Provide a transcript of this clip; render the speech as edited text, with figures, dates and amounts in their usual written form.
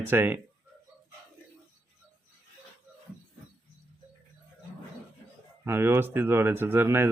आहे. हा व्यवस्थित जोडायचं, जर नाही.